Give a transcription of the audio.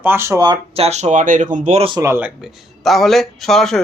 500 watt, 400 watt এরকম বড় solar লাগবে, তাহলে সরাসরি।